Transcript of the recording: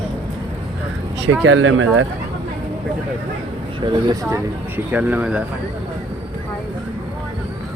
Şekerlemeler. Şöyle göstereyim. Şekerlemeler.